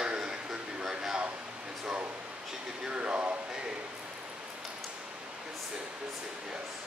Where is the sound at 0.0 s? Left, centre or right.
Centre.